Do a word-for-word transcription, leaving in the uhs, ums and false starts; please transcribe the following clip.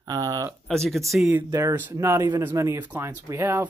Uh, as you can see, there's not even as many of clients we have.